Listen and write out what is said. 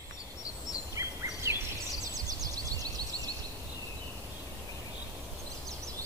(no speech)